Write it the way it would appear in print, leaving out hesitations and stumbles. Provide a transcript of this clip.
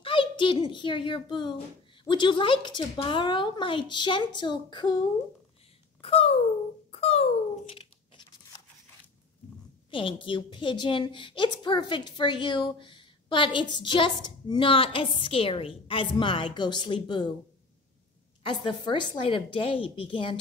I didn't hear your boo. Would you like to borrow my gentle coo? Coo, coo. Thank you, pigeon. It's perfect for you, but it's just not as scary as my ghostly boo. As the first light of day began